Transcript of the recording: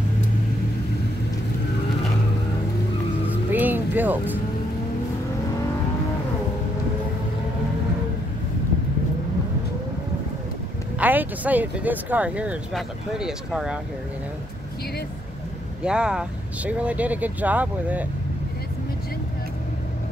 It's being built. I hate to say it, but this car here is about the prettiest car out here, you know. Cutest? Yeah, she really did a good job with it. It is magenta.